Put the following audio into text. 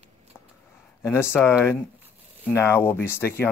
And this side now will be sticky on.